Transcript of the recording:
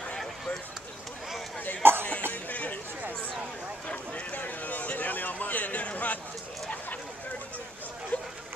Danny Almonte. Yeah, Danny Almonte.